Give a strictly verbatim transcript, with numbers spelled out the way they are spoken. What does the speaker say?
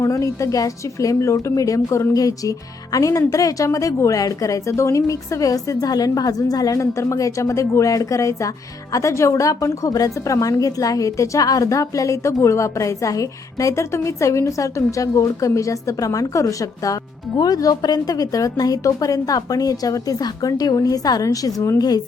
म्हणून इथं गॅसची flame low to medium करून घ्यायची आणि नंतर याच्यामध्ये गूळ ॲड करायचं. दोन्ही मिक्स व्यवस्थित झालं आणि भाजून झाल्यानंतर मग याच्यामध्ये गूळ ॲड करायचा. आता जेवढं आपण खोबऱ्याचं प्रमाण घेतलं आहे त्याच्या अर्धा आपल्याला इथं गूळ वापरायचा आहे, नाहीतर तुम्ही चवीनुसार तुमच्या गोड कमी जास्त प्रमाण करू शकता. गूळ जोपर्यंत वितळत नाही तोपर्यंत आपण याच्यावरती झाकण ठेवून हे सारण शिजवून घ्यायचं.